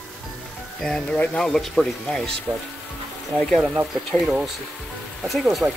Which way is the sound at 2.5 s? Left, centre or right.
Right.